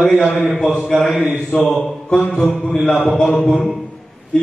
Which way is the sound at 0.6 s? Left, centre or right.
Centre.